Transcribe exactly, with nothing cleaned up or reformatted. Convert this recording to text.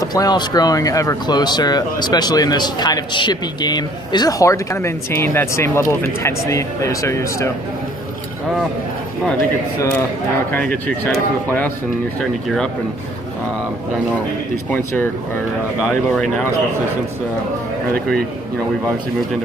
The playoffs growing ever closer, especially in this kind of chippy game. Is it hard to kind of maintain that same level of intensity that you're so used to? Uh, no, I think it's, uh, you know, it kind of gets you excited for the playoffs, and you're starting to gear up. And um, I know these points are, are uh, valuable right now, especially since uh, I think we, you know, we've obviously moved into